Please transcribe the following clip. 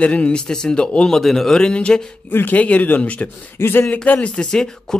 Listesinde olmadığını öğrenince ülkeye geri dönmüştü. 150'likler listesi.